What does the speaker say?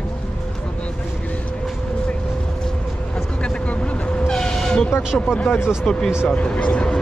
120 гривен. А сколько такое блюдо? Ну так, чтобы отдать за 150.